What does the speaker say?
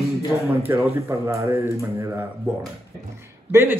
Non mancherò di parlare in maniera buona. Bene.